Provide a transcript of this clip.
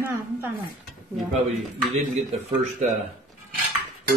You didn't get the first.